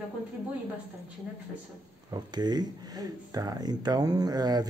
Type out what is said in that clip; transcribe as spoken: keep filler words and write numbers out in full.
Contribuir bastante, né, professor? Ok. É isso. Tá, então, é,